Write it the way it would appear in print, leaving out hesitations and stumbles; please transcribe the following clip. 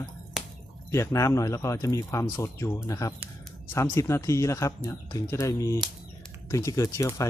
เปียกน้ำหน่อยแล้วก็จะมีความสดอยู่นะครับ 30 นาทีแล้วครับเนี่ยถึงจะเกิดเชื้อไฟ